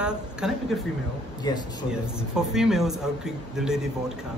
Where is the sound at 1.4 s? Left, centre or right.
Centre.